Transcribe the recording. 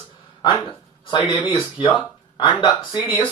And side AB is here and CD is